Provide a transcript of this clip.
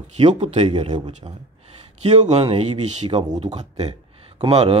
기역부터 해결해보자. 기역은 A, B, C가 모두 같대. 그 말은